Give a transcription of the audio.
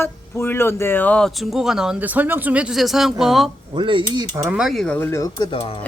보일러인데요. 중고가 나왔는데 설명 좀 해주세요. 사용법. 원래 이 바람막이가 원래 없거든.